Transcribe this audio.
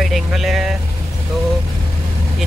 Angle है तो।